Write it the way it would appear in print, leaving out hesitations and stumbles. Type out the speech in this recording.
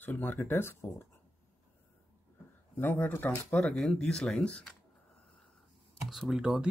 So we'll mark it as 4. Now we have to transfer again these lines. So we'll draw the